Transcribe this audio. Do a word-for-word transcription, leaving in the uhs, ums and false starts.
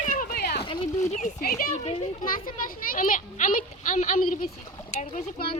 আমি দুইটা পেয়েছি। আমি আমি আমি আমি দুটো পেয়েছি। একটা পেয়েছি।